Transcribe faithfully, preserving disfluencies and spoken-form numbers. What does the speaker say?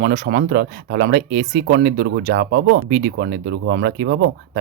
সমান্তরাল, তাহলে আমরা এসি কর্ণের দৈর্ঘ্য যা পাবো, বিডি কর্ণের দৈর্ঘ্য আমরা কী পাবো? তাই।